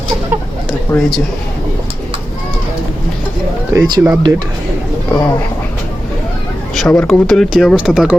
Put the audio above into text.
তারপরে এই যে, তো এই ছিল আপডেট। তো সবার কবুতরের কী অবস্থা তা।